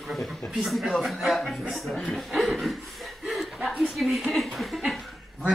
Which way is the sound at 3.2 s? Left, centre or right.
Centre.